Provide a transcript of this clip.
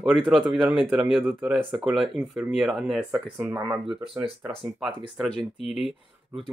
Ho ritrovato finalmente la mia dottoressa con la infermiera annessa, che sono mamma due persone strasimpatiche, stragentili. L'ultimo